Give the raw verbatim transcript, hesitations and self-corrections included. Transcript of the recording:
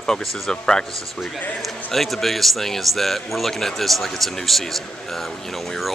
Focuses of practice this week? I think the biggest thing is that we're looking at this like it's a new season. Uh, you know, we were